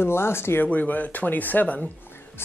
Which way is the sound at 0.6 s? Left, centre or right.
Left.